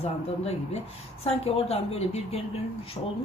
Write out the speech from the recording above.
Kazandığımda gibi sanki oradan böyle bir geri dönüş olmuş.